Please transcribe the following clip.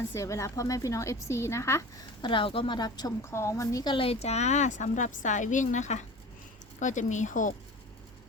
เสียเวลาพ่อแม่พี่น้อง FC นะคะ เราก็มารับชมของวันนี้กันเลยจ้าสำหรับสายวิ่งนะคะ ก็จะมี 6